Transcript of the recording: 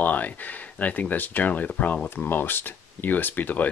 And I think that's generally the problem with most USB devices.